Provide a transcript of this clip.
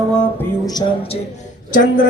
पियुषांचे चंद्र.